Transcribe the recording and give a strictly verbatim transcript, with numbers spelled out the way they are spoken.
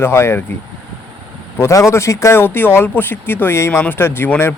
হয় আর কি। প্রথাগত শিক্ষায় অতি অল্প শিক্ষিত এই মানুষটার জীবনের।